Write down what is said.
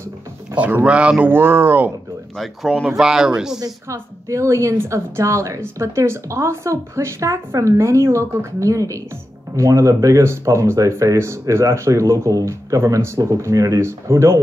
It's around the world, like coronavirus. Not only will this cost billions of dollars, but there's also pushback from many local communities. One of the biggest problems they face is actually local governments, local communities who don't